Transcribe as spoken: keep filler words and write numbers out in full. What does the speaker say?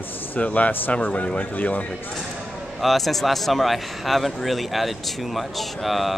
Last summer when you went to the Olympics? Uh, since last summer, I haven't really added too much. Uh,